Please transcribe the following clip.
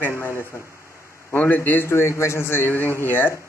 n minus 1. Only these two equations are using here.